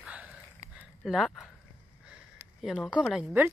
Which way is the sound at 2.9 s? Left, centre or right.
Centre.